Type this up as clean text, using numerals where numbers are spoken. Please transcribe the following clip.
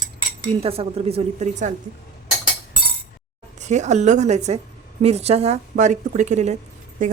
3 तास अगोदर भिजवली तरी चालते. हे आलं घालायचं आहे. मिरच्या ह्या बारीक तुकडे केलेले आहेत ते.